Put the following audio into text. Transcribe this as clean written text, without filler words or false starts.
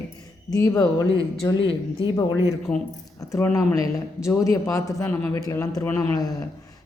தீப ஒளி ஜொலி தீப ஒளி இருக்கும் திருவண்ணாமலையில். ஜோதியை பார்த்துட்டு தான் நம்ம வீட்டிலலாம் திருவண்ணாமலை.